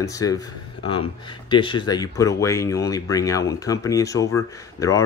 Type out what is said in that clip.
Dishes that you put away and you only bring out when company is over. There are